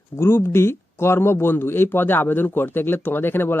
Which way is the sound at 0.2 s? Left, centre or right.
Left.